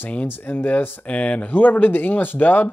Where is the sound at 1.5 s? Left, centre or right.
Left.